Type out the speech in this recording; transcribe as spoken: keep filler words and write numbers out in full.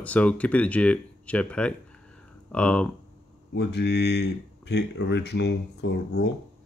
So keep it J JPEG. Um, Would you pick original for RAW?